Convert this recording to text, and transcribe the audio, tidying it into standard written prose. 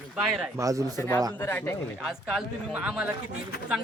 बाहेर आहे. बाजूला सर बाळा. अजून जर अटॅक केले. आज काल तुम्ही आम्हाला किती चांगलं.